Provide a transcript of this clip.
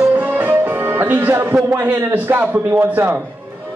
I need y'all to put one hand in the sky for me one time.